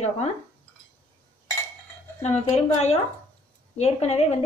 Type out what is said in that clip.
நம்ம பெருங்காயம் ஏற்கனவே வந்து.